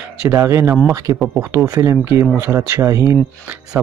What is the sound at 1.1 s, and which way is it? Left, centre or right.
Speech, right.